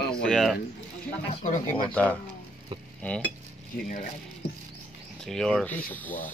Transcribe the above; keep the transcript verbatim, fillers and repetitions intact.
Siya. Puta. Hmm? Si yours.